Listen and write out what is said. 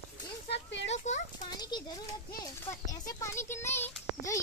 इन सब पेड़ों को पानी की जरूरत है, पर ऐसे पानी की नहीं जो।